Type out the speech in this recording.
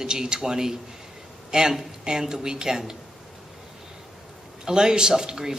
The G20 and the weekend. Allow yourself to grieve.